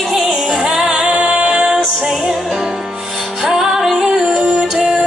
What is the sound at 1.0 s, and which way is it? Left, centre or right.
Music, right.